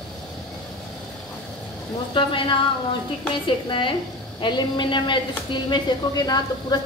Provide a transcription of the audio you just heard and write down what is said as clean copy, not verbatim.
Most of है ना nonstick में सेकना है, एल्यूमिनियम में स्टील में सेकोगे ना तो पूरा।